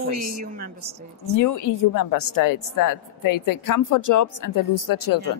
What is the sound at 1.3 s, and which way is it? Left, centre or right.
A woman's voice, left.